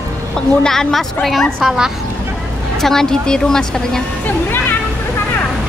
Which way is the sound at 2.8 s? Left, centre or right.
Centre.